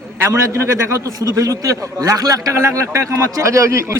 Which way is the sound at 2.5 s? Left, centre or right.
Right.